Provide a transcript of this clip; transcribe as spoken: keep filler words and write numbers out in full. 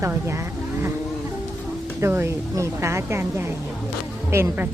ตอยะค่ะ โดยมีพระอาจารย์ใหญ่ เป็นประ